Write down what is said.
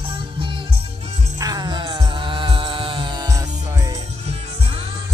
Asoy.